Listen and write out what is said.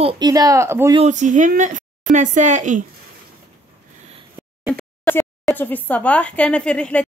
إلى بيوتهم في المساء. في الصباح. كان في الرحلة.